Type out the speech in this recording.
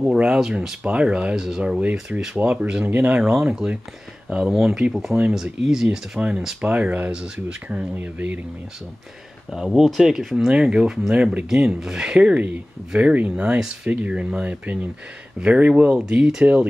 Rouser and Spyrise is our Wave 3 swappers. And again, ironically, the one people claim is the easiest to find in Spyrise is who is currently evading me. So we'll take it from there and go from there. But again, very, very nice figure in my opinion. Very well detailed.